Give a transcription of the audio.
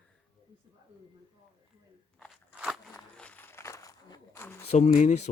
รู้สึกว่าเออมันก็ช่วย ซุ้มนี้นี่